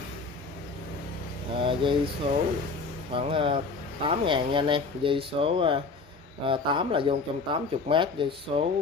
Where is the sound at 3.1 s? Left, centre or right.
Right.